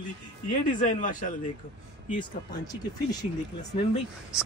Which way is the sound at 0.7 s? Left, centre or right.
Left.